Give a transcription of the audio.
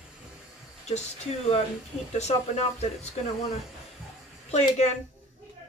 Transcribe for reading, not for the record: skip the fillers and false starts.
Just to heat this up enough that it's going to want to play again.